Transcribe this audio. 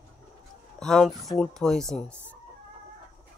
Harmful poisons.